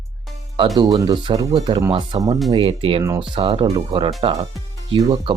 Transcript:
ಅದು ಒಂದು ಸರ್ವಧರ್ಮ ಸಮನ್ವಯತೆಯನ್ನು ಸಾರಲು ಹೊರಟ ಯುವಕ.